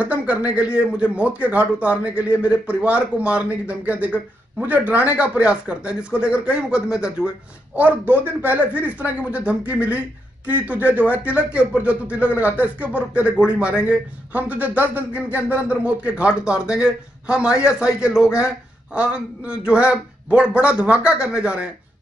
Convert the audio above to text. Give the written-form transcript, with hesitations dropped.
खत्म करने के लिए, मुझे मौत के घाट उतारने के लिए, मेरे परिवार को मारने की धमकियां देकर मुझे डराने का प्रयास करते हैं, जिसको लेकर कई मुकदमे दर्ज हुए। और 2 दिन पहले फिर इस तरह की मुझे धमकी मिली कि तुझे जो है तिलक के ऊपर जो तू तिलक लगाता है इसके ऊपर तेरे गोली मारेंगे, हम तुझे 10 दिन के अंदर अंदर मौत के घाट उतार देंगे, हम ISI के लोग हैं, जो है बहुत बड़ा धमाका करने जा रहे हैं।